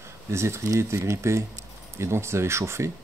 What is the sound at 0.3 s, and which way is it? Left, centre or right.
Speech, right.